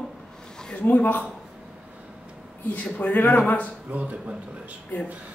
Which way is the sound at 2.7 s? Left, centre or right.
Left.